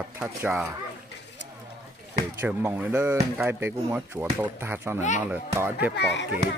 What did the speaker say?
Thaj tsam ces tsawg moos li lawm, nqaij peb kuj muab tsuav tau tag tso ntawm no lawm, tos ib pliag pom kev.